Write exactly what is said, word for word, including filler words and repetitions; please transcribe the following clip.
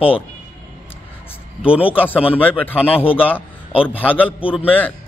और दोनों का समन्वय बैठाना होगा और भागलपुर में।